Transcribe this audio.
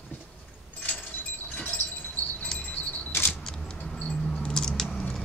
(no speech)